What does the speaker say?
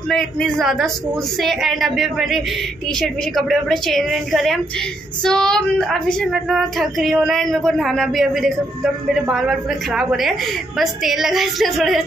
मैं इतनी ज़्यादा स्कूल से एंड अभी मैंने टी शर्ट भी कपड़े वपड़े चेंज वेंज करे हैं। सो अभी से मैं इतना थक रही हूँ ना, एंड मेरे को नहाना भी अभी देखो एकदम मेरे बाल वाल पूरे ख़राब हो रहे हैं, बस तेल लगा इसलिए थोड़े।